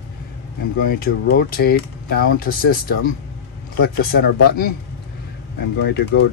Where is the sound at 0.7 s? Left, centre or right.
Left.